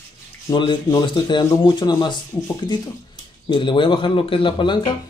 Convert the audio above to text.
No le estoy tallando mucho, nada más un poquitito. Mire, le voy a bajar lo que es la palanca.